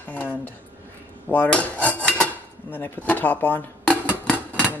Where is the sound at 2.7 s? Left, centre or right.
Left.